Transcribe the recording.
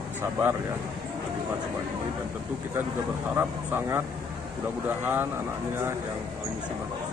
Sabar ya menerima kabar ini, dan tentu kita juga berharap sangat mudah-mudahan anaknya yang paling musibah.